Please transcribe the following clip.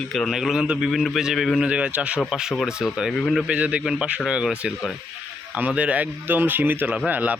কারণ এগুলো কিন্তু বিভিন্ন পেজে বিভিন্ন জায়গায় 400-500 করে সেল করে, বিভিন্ন পেজে দেখবেন 500 টাকা করে সেল করে। আমাদের একদম সীমিত লাভ, হ্যাঁ, লাভ।